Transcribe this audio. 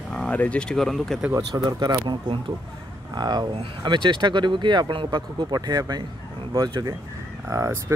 Registry କରନ୍ତୁ, କେତେ ଗଛ ଦରକାର ଆପଣ କୁହନ୍ତୁ, ଆଉ ଆମେ ଚେଷ୍ଟା କରିବୁ କି ଆପଣଙ୍କ ପାଖକୁ ପଠାଇବା ପାଇଁ ବସ୍ ଯୋଗେ।